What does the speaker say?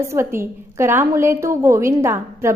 Saraswati करामुले Tu Govinda.